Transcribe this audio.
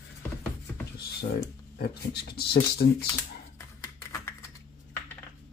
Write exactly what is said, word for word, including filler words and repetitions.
Just so everything's consistent.